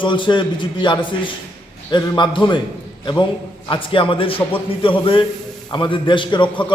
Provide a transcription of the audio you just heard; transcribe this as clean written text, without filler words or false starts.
চলছে BJP RSS এর মাধ্যমে এবং আজকে আমাদের শপথ নিতে হবে আমাদের দেশকে রক্ষা।